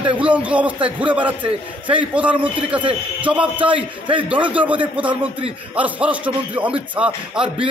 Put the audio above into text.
উলঙ্গ অবস্থায় ঘুরে বেড়াচ্ছে, সেই প্রধানমন্ত্রীর কাছে জবাব চাই। সেই নরেন্দ্র মোদীর প্রধানমন্ত্রী আর স্বরাষ্ট্রমন্ত্রী অমিত শাহ আর।